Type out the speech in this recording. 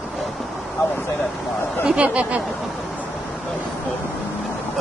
I won't say that tomorrow.